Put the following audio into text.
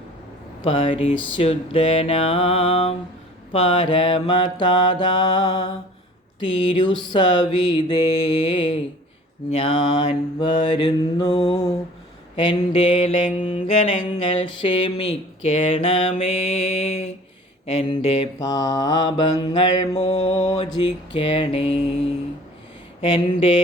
പരിശുദ്ധനാം പരമതാതാ തിരുസവിധേ ഞാൻ വരുന്നു. എന്റെ ലംഘനങ്ങൾ ക്ഷമിക്കണമേ, എന്റെ പാപങ്ങൾ മോചിക്കണേ. എന്റെ